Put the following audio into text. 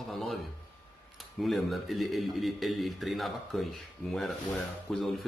9? Não lembro, né? Ele treinava cães, não era coisa não. Ele